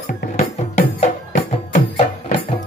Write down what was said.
(no speech)